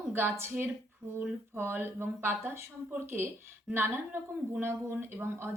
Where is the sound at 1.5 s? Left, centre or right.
Right.